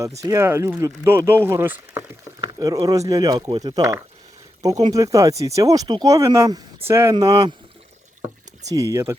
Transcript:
Я люблю довго розлялякувати. Так. По комплектації. Ця штуковина це на ці, я так.